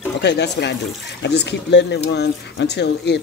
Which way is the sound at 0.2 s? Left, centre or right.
Left.